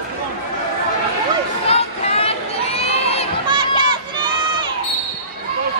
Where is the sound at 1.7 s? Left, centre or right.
Centre.